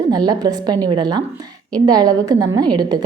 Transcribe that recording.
நல்லா ப்ரெஸ் பண்ணி விடலாம். இந்த அளவுக்கு நம்ம எடுத்துக்கலாம்.